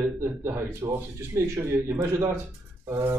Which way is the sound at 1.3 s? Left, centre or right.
Right.